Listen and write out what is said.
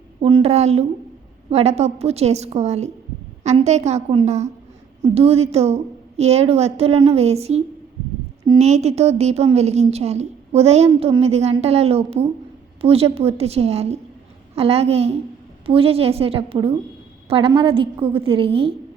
ఉండ్రాళ్ళు, వడపప్పు చేసుకోవాలి. అంతేకాకుండా దూదితో 7 వత్తులను వేసి నేతితో దీపం వెలిగించాలి. ఉదయం 9 గంటల లోపు పూజ పూర్తి చేయాలి. అలాగే పూజ చేసేటప్పుడు పడమర దిక్కుకు తిరిగి.